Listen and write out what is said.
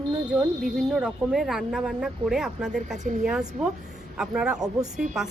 জন বিভিন্ন রকমের রান্না বান্না করে আপনাদের কাছে নিয়ে আসবো। আপনারা অবশ্যই পাশে।